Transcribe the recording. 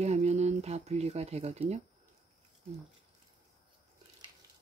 하면은 다 분리가 되거든요.